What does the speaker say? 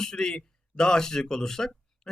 Süreyi daha açacak olursak.